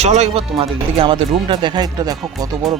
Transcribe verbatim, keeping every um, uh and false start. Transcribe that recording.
চলো একবার তোমাদেরকে আমাদের রুমটা দেখাই। এটা দেখো কত বড়।